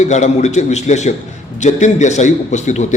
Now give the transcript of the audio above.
घडामोडीचे विश्लेषक जतीन देसाई उपस्थित होते.